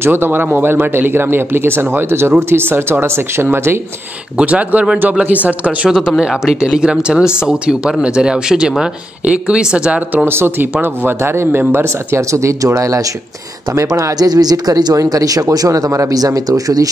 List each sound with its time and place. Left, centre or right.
0.0 s speech: right
4.4 s speech: right
5.9 s speech: centre
10.2 s speech: right
12.3 s speech: right